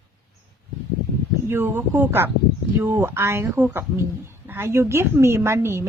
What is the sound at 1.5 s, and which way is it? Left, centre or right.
Speech, right.